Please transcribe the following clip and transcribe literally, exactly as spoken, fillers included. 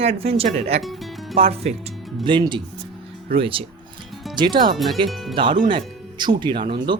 অ্যাডভেঞ্চারের এক perfect blending রয়েছে, যেটা আপনাকে দারুণ এক ছুটির আনন্দ।